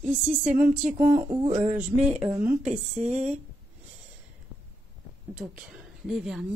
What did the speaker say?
Ici, c'est mon petit coin où je mets mon PC. Donc, les vernis.